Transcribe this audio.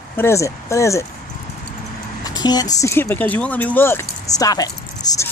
What is it? What is it? I can't see it because you won't let me look. Stop it. Stop.